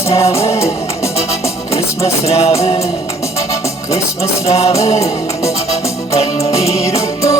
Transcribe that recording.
രാവ്, ക്രിസ്മസ് രാവ്, ക്രിസ്മസ് രാവ്, കണ്ണീരു.